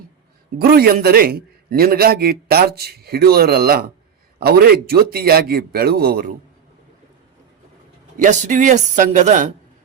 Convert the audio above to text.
ಗುರು ಎಂದರೆ ನಿನಗಾಗಿ ಟಾರ್ಚ್ ಹಿಡಿಯುವವರಲ್ಲ, ಅವರೇ ಜ್ಯೋತಿಯಾಗಿ ಬೆಳಗುವವರು. ಎಸ್ಡಿವಿಎಸ್ ಸಂಘದ.